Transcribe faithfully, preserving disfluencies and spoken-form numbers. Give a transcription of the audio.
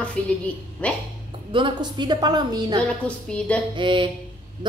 Filha de... Né? Dona Cuspida Palamina. Dona Cuspida. É.